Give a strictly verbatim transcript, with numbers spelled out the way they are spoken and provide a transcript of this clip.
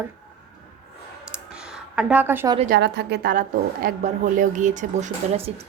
আর ঢাকা শহরে যারা থাকে তারা তো একবার হলেও গিয়েছে বসুন্ধরা সিটি।